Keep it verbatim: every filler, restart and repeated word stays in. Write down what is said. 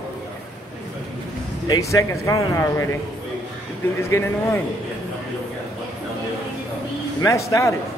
Eight seconds gone already. This dude just getting in the ring. The match started.